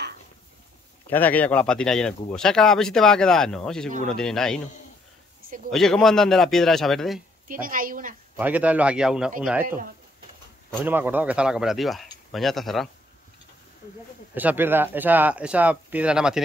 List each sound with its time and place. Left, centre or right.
1.1 s speech: centre
5.7 s speech: centre
7.6 s speech: right
8.4 s speech: centre
10.8 s speech: centre
14.3 s speech: centre